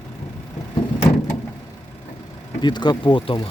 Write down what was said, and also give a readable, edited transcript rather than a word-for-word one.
Під капотом.